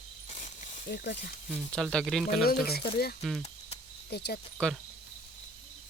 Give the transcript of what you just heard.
एकच. चालता green colour. Mix करूया. त्याच्यात. कर.